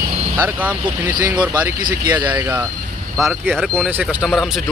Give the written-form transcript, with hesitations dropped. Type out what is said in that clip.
हर काम को फिनिशिंग और बारीकी से किया जाएगा। भारत के हर कोने से कस्टमर हमसे।